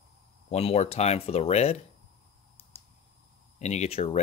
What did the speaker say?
One more time for the red, and you get your red.